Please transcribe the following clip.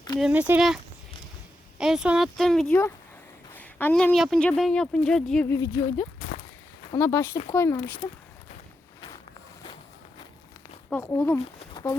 Mesela en son attığım video annem yapınca ben yapınca diye bir videoydu. Ona başlık koymamıştım. Bak oğlum.